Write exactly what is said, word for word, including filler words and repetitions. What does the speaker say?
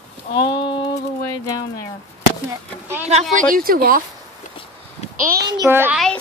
All the way down there. Can I flick YouTube off? And you But- guys.